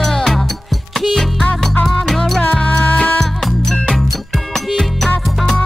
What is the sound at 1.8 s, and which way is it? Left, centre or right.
Music, centre.